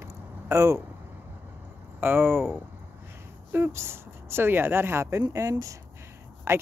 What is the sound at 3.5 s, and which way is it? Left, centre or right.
Speech, right.